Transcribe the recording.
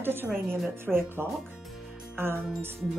Mediterranean at 3 o'clock and